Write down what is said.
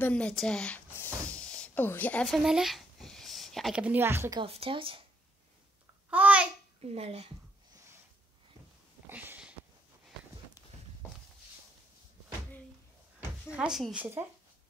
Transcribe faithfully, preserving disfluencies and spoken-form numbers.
Ben met... Uh... Oh, ja, even Melle. Ja, ik heb het nu eigenlijk al verteld. Hoi. Melle. Ga eens hier zitten.